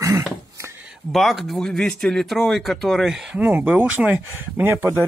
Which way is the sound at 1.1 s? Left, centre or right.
Centre.